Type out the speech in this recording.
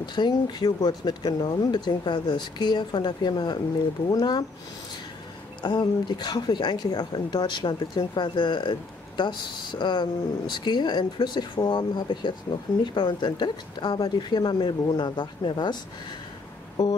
Trinkjoghurts mitgenommen, beziehungsweise Skier von der Firma Milbona. Die kaufe ich eigentlich auch in Deutschland, beziehungsweise das Skier in Flüssigform habe ich jetzt noch nicht bei uns entdeckt, aber die Firma Milbona sagt mir was.